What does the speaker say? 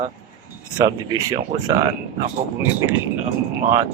Subdivision kung saan ako bumibili ng mga.